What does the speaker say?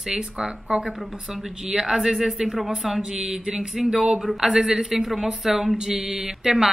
Vocês qual que é a promoção do dia. Às vezes eles têm promoção de drinks em dobro, às vezes eles têm promoção de